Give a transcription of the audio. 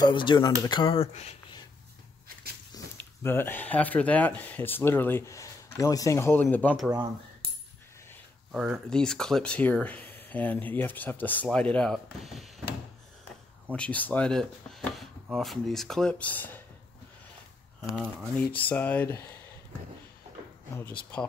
I was doing under the car. But after that, it's literally the only thing holding the bumper on are these clips here, and you have to slide it out. Once you slide it off from these clips on each side, it'll just pop.